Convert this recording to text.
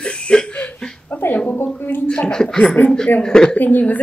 また横国に来たかったですね。でも、転入難